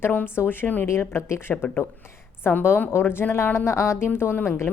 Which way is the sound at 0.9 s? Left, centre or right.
Left.